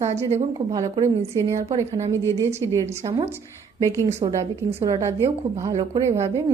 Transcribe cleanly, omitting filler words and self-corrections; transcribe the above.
সাহায্যে দেখুন খুব ভালো করে মিশিয়ে নেওয়ার পর এখানে আমি দিয়ে দিয়েছি 1.5 চামচ baking soda. Baking সোডাটা দিয়েও খুব ভালো করে এভাবে।